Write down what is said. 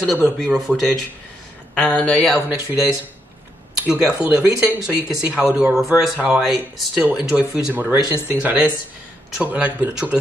A little bit of B-roll footage, and yeah, over the next few days you'll get a full day of eating, so you can see how I do a reverse, how I still enjoy foods in moderation, things like this. Chocolate, like a bit of chocolate.